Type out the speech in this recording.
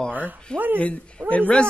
What is that?